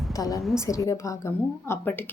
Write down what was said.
తలను, శరీర భాగము అప్పటికి.